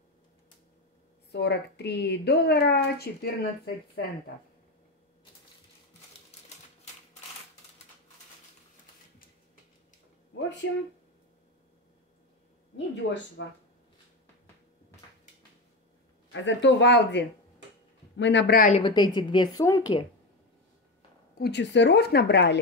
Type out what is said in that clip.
43 доллара 14 центов. В общем, недешево. А зато в Алди мы набрали вот эти две сумки, кучу сыров набрали.